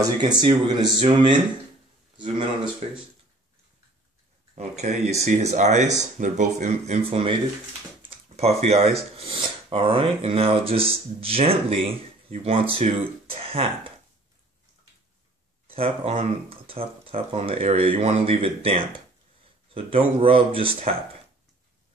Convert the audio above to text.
As you can see, we're going to zoom in on his face. Okay, you see his eyes? They're both inflamed, puffy eyes. All right, and now just gently, you want to tap. Tap on the area. You want to leave it damp. So don't rub, just tap.